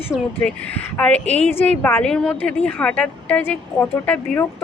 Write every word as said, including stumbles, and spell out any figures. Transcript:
সমুদ্রে। আর এই যে বালির মধ্যে দিয়ে হাঁটাটা যে কতটা বিরক্ত।